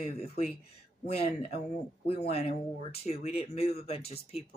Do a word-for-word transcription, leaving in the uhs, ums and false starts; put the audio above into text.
If we win, we won in World War Two, we didn't move a bunch of people.